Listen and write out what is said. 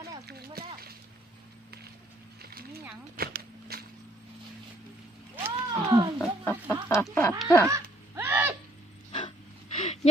แล้วสูงมาแล้ว มีหยัง โอ้ย